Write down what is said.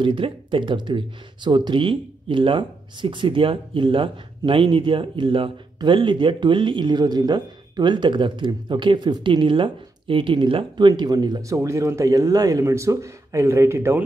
ಇದ್ದರೆ ತೆಗೆದಾಕ್ತೀವಿ. ಸೊ 3 ಇಲ್ಲ, 6 ಇದೆಯಾ? ಇಲ್ಲ. 9 ಇದೆಯಾ? ಇಲ್ಲ. 12 ಇದೆಯಾ? 12 ಇಲ್ಲಿರೋದ್ರಿಂದ 12 ತೆಗೆದಾಕ್ತೀವಿ. ಓಕೆ, 15 ಇಲ್ಲ, 18 ಇಲ್ಲ, 21 ಇಲ್ಲ. ಸೊ ಉಳಿದಿರುವಂಥ ಎಲ್ಲ elements I will write it down.